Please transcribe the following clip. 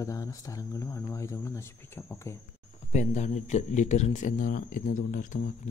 പ്രധാന സ്ഥലങ്ങളും അണുവായുധങ്ങളും നശിപ്പിക്കാം. ഓക്കെ, അപ്പോൾ എന്താണ് ഡിറ്ററൻസ് എന്നതുകൊണ്ട് അർത്ഥമാക്കുന്നത്?